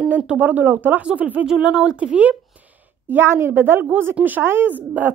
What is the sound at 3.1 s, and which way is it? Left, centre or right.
Speech, right.